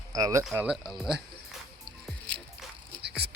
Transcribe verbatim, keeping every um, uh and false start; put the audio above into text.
Ale, ale, ale.